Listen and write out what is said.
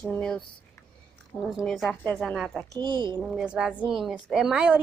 Nos meus artesanatos aqui, nos meus vasinhos, é maioria.